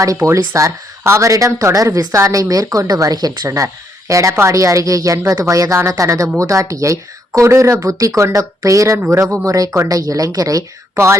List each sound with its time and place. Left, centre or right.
0.0 s speech: right
4.1 s speech: right
10.9 s speech: right